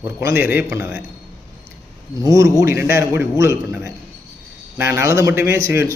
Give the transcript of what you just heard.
ஒரு குழந்தைய ரேப் பண்ணவன், 100 கோடி 2000 கோடி ஊழல் பண்ணவன், நான் நல்லதை மட்டுமே செய்வேன்னு.